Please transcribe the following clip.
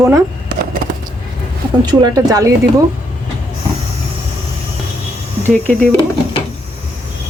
না। এখন চুলাটা জ্বালিয়ে দিব, ঢেকে দিব।